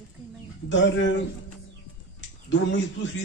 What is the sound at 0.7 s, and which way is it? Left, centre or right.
Speech, left.